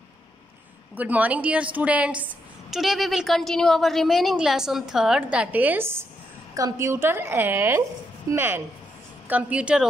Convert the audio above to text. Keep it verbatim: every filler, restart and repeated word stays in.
Good morning, dear students. Today we will continue our remaining lesson third, that is computer and man. Computer.